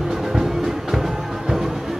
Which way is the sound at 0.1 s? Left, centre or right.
Centre.